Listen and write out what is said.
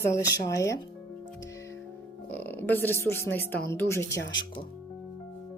Залишає. Безресурсний стан, дуже тяжко.